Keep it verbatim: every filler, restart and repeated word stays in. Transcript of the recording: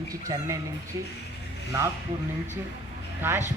నుంచి, చెన్నై నుంచి, నాగ్పూర్ నుంచి, కాశ్మీర్.